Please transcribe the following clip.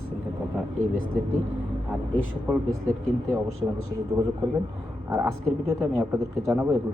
কিন্তু আপনার এই ব্রেসলেটটি। আর এই সকল ব্রেসলেট কিনতে অবশ্যই আমাদের সাথে যোগাযোগ করবেন। আর আজকের ভিডিওতে আমি আপনাদেরকে জানাবো এগুলো।